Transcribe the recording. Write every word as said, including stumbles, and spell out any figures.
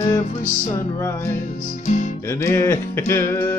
Every sunrise and every